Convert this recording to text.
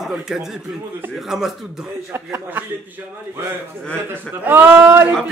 Dans le caddie et puis il ramasse tout dedans. Les pyjamas, les Ouais. Oh, les